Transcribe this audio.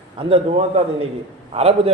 அந்த துவா தான் இன்னைக்கு அரபு.